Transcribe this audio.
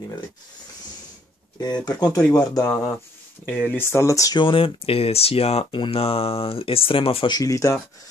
Per quanto riguarda l'installazione, si ha una estrema facilità.